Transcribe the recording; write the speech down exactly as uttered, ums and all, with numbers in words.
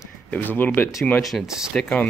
It was a little bit too much and it'd stick on.